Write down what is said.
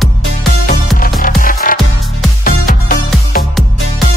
(no speech)